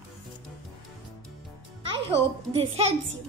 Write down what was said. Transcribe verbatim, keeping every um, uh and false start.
I hope this helps you.